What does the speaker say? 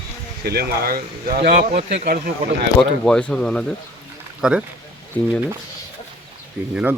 ছেলে মারা যাওয়ার পর থেকে কারোর সঙ্গে কথা কত বয়স হবে ওনাদের? কাদের? তিনজনের। তিনজনের।